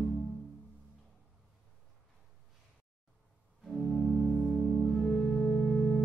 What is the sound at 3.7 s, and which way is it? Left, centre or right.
Organ, centre.